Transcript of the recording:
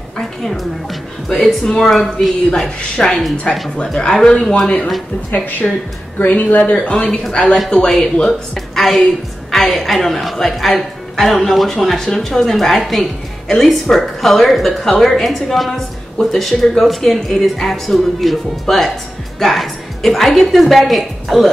I can't remember, but it's more of the like shiny type of leather. I really wanted like the textured grainy leather only because I like the way it looks. I don't know, like I don't know which one I should have chosen, but I think at least for color, the colored Antigonas with the sugar goat skin, it is absolutely beautiful. But guys, if I get this bag, look,